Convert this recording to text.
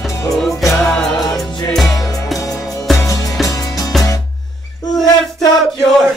O God of Jacob. Lift up your